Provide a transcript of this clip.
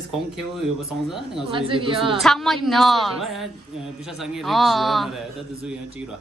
གོང་ཁེ་བོ་ཡོད་པ་སོང་ཙང་ང་ཚོ་ཡི་འདུག་ཚང་མ་ནོ། ང་ཡང་པེ་ཤ་ཟ་མཁན་རིགས་ཡོད་མ་རེད། ད་དེ་ཚོ་ཡང་གཅིག་ར།